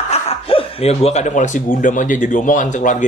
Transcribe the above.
Nih gue kadang koleksi Gundam aja jadi omongan keluarga.